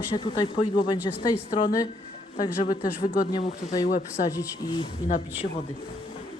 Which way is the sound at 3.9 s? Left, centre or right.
Left.